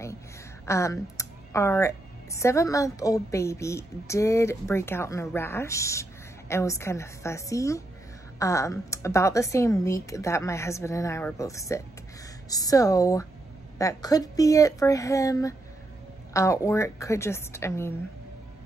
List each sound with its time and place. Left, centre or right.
0.7 s a woman's voice: centre